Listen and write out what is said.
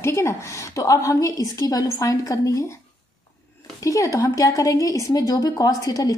ठीक है ना। तो अब हमें इसकी वैल्यू फाइंड करनी है, ठीक है ना। तो हम क्या करेंगे, इसमें जो भी कॉस थीटा।